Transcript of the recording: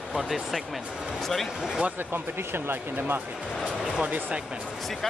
For this segment? Sorry? What's the competition like in the market for this segment? See,